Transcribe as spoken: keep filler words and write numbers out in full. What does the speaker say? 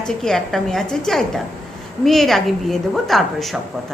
আছে কি একটা মেয়ে আছে, যাই থাক, মেয়ের আগে বিয়ে দেবো, তারপরে সব কথা।